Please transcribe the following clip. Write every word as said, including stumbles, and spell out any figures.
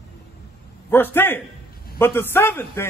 Verse ten. But the seventh day.